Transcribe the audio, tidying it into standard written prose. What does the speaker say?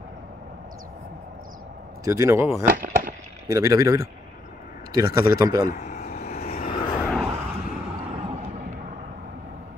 Tío tiene huevos, ¿eh? Mira, mira, mira, mira. Tirascazos que están pegando.